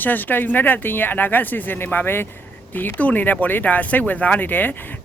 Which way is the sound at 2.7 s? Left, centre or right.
Left.